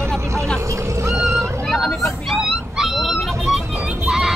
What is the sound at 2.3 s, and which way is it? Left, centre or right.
Dog, centre.